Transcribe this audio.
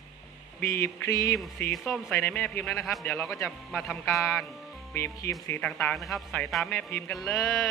บีบครีมสีส้มใส่ในแม่พิมพ์แล้วนะครับ เดี๋ยวเราก็จะมาทำการบีบครีมสีต่างๆนะครับ ใส่ตามแม่พิมพ์กันเล